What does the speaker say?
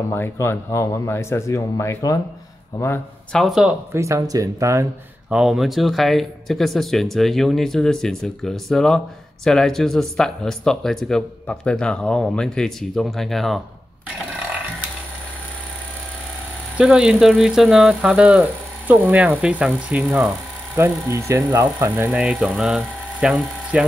Micron，哦，我们马来西亚是用 Micron，好吗？操作非常简单，好，我们就开这个是选择 Unit，就是选择格式咯。下来就是 Start 和 Stop 在这个 button 上，好，我们可以启动看看哈。这个 Intelligent 呢，它的重量非常轻哈，跟以前老款的那一种呢相。